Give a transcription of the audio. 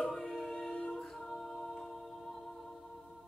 Will come.